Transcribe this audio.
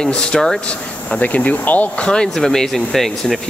Start. They can do all kinds of amazing things, and if